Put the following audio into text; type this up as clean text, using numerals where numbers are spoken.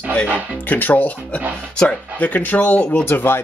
A control. Sorry, the control will divide.